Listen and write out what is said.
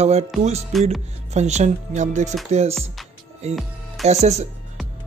हुआ है 2 speed function, यहाँ आप देख सकते हैं SS।